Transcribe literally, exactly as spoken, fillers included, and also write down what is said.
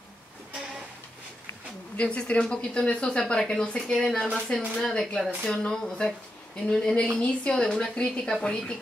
Yo insistiría un poquito en eso, o sea, para que no se quede nada más en una declaración, ¿no? O sea, en, en el inicio de una crítica política.